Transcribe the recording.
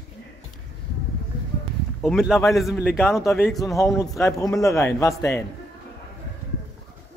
Und mittlerweile sind wir legal unterwegs und hauen uns 3 Promille rein. Was denn?